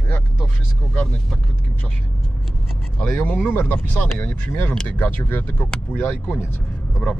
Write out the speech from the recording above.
Jak to wszystko ogarnąć w tak krótkim czasie? Ale ja mam numer napisany, ja nie przymierzam tych gaciów, ja tylko kupuję i koniec. Dobra,